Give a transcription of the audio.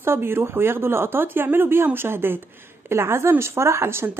بيروحوا ياخدوا لقطات يعملوا بيها مشاهدات. العزا مش فرح علشان.